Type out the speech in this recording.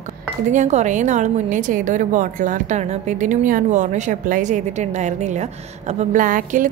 ഇത് ഞാൻ കുറേ നാൾ മുന്നേ ചെയ്ത ഒരു ബോട്ടിൽ ആർട്ടാണ്. അപ്പോൾ ഇതിനും ഞാൻ വാർണിഷ് അപ്ലൈ ചെയ്തിട്ടുണ്ടായിരുന്നില്ല. അപ്പോൾ ബ്ലാക്കിൽ